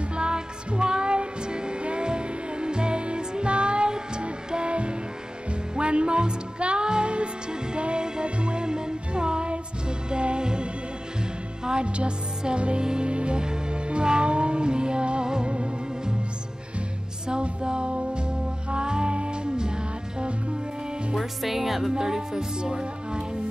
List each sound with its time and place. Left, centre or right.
0.1 s music: right
17.3 s music: right
21.2 s speech: centre
21.9 s music: centre
22.6 s speech: right